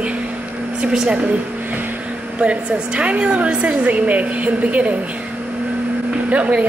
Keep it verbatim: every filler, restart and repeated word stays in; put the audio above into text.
Super snappily. But it's those tiny little decisions that you make in the beginning. No, I'm gonna get